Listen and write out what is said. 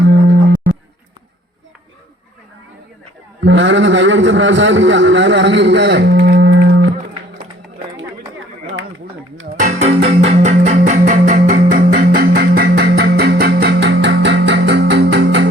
എല്ലാവരും ഒന്ന് കൈയടിച്ച് പ്രോത്സാഹിപ്പിക്കുക, എല്ലാവരും ഇറങ്ങിയിരിക്കാതെ.